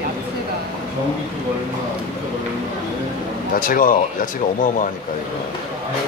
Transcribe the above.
야채가 어마어마하니까 이거.